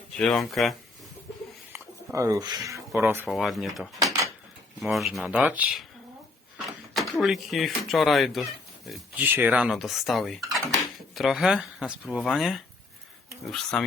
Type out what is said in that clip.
Zielonkę. A już porosła ładnie, to można dać. Króliki dzisiaj rano dostały trochę na spróbowanie. Już sami.